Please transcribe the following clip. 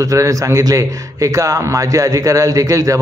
सूत्रांनी सांगितले. एका माजी अधिकाऱ्याला देखील.